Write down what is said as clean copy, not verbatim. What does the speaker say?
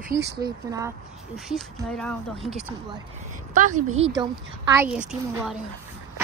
If he's sleeping, if he's sleeping later on, don't he gets steaming water. If I sleep and he don't, I get steaming water.